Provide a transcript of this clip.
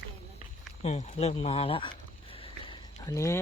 เริ่มมาแล้ว อันนี้